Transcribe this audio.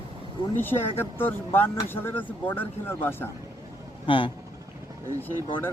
1971-52 সালের হচ্ছে বর্ডার খেলার বাসা। হ্যাঁ। এই সেই বর্ডার।